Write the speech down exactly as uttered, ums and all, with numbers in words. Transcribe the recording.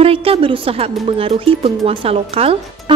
Mereka berusaha memengaruhi penguasa lokal.